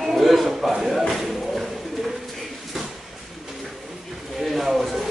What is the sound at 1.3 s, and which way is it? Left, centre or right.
Bird, centre.